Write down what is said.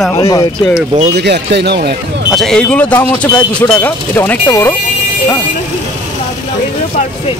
বড় দেখে একটাই নাও না। আচ্ছা, এইগুলোর দাম হচ্ছে প্রায় 200 টাকা। এটা অনেকটা বড়। হ্যাঁ, এগুলো পারফেক্ট।